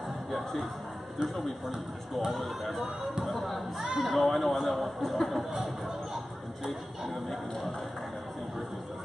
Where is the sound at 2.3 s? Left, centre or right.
Centre.